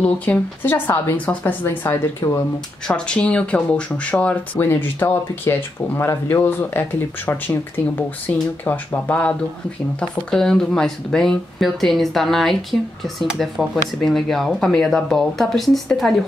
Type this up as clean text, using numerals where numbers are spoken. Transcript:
Look, vocês já sabem, são as peças da Insider que eu amo. Shortinho, que é o Motion Shorts, o Energy Top, que é, tipo, maravilhoso. É aquele shortinho que tem o bolsinho, que eu acho babado. Enfim, não tá focando, mas tudo bem. Meu tênis da Nike, que assim que der foco vai ser bem legal. Com a meia da Ball. Tá parecendo esse detalhe.